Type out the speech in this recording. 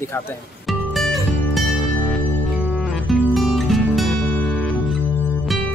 दिखाते हैं।